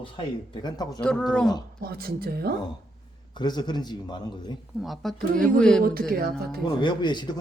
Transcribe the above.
사이 배관 타고 쫙 또르렁. 들어와. 아, 진짜요? 어. 그래서 그런 집이 많은 거예요. 그럼 아파트 외부의 그럼 이거를 어떻게 해요, 문제잖아. 아파트에서? 그거는 외부에 실리콘.